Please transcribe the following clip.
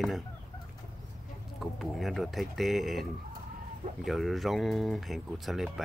Nè. Kuv pum nyob rau Thaib teb es ncaws zoo zoo heev kuv txhaj le pais.